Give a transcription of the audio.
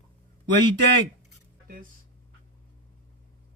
What do you think? This.